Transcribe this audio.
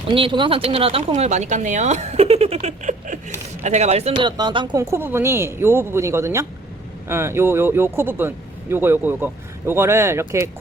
언니 동영상 찍느라 땅콩을 많이 깠네요. 제가 말씀드렸던 땅콩 코 부분이 요 부분이거든요. 요 코 부분. 요거를 이렇게.